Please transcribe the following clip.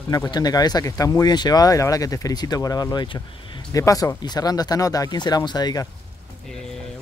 Una cuestión de cabeza que está muy bien llevada y la verdad que te felicito por haberlo hecho. De paso, y cerrando esta nota, ¿a quién se la vamos a dedicar?